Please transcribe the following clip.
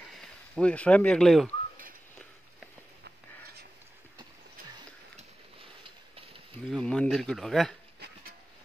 ऊ स्वयं एक्लै हो। यो मन्दिरको ढोका।